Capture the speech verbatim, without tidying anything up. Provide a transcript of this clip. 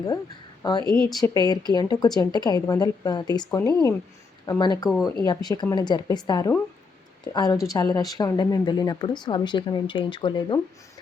Each పేరుకి అంటే ఒక జంటకి ఐదు వందలు తీసుకొని మనకు ఈ అభిషేకం అనేది జరిపిస్తారు. ఆ రోజు చాలా రష్గా ఉండే మేము వెళ్ళినప్పుడు. సో అభిషేకం ఏం చేయించుకోలేదు.